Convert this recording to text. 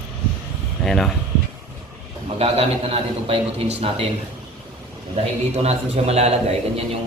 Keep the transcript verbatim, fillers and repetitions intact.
Ayan o. Magagamit na natin itong pivot hinge natin. Dahil dito natin siya malalagay, ganyan yung